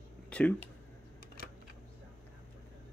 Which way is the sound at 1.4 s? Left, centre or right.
Left.